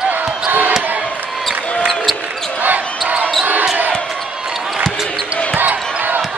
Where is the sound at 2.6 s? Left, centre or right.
Right.